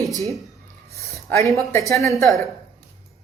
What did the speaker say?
घ्यायची आणि मग त्याच्यानंतर.